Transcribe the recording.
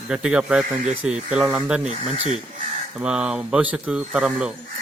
గట్టిగా ప్రయత్నం చేసి పిల్లలందరినీ మంచి భవిష్యత్తు తరంలో.